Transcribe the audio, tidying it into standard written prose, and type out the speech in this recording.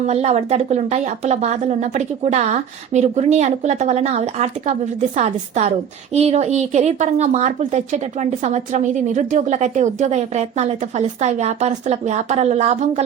వల్ల ఒడిదొడుకులు ఉంటాయి. అప్పుల బాధలు ఉన్నప్పటికీ కూడా మీరు గురుని అనుకూలత వలన ఆర్థిక అభివృద్ధి సాధిస్తారు. ఈ కెరీర్ పరంగా మార్పులు తెచ్చేటటువంటి సంవత్సరం ఇది. నిరుద్యోగులకైతే ఉద్యోగ ప్రయత్నాలు అయితే ఫలిస్తాయి. వ్యాపారస్తులకు వ్యాపారాల్లో లాభం.